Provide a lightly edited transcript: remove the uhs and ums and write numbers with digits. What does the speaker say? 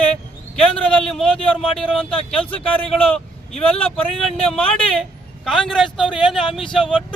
ಕೇಂದ್ರದಲ್ಲಿ ಮೋದಿಯವರು ಮಾಡಿರುವಂತ ಕೆಲಸ ಕಾರ್ಯಗಳು ಇವೆಲ್ಲ ಪರಿಗಣನೆ ಮಾಡಿ ಕಾಂಗ್ರೆಸ್ನವರು ಏನೇ ಆಮಿಷ ಒಟ್ಟು.